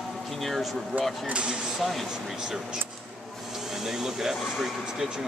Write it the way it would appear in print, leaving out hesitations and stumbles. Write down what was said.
The KingAirs were brought here to do science research, and they look at atmospheric constituents.